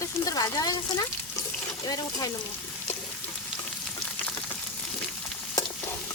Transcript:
সুন্দর ভাজা হয়ে গেছে না, এবারে উঠাই নেবো।